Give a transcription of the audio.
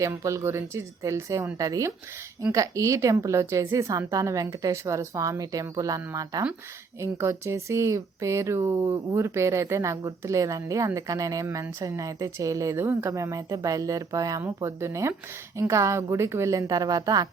Temple గురించి తెలిసే ఉంటుంది. ఇంకా ఈ టెంపుల్ వచ్చేసి సంతాన వెంకటేశ్వర స్వామి టెంపుల్ అనమాట. ఇంకొచ్చేసి ఊరి పేరు అయితే నాకు గుర్తులేదండి, అందుకని నేనేం మెన్షన్ అయితే చేయలేదు. ఇంకా మేమైతే బయలుదేరిపోయాము పొద్దునే. ఇంకా గుడికి వెళ్ళిన తర్వాత.